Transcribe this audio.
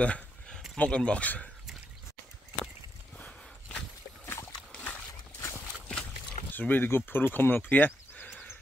The mucking rocks. It's a really good puddle coming up here.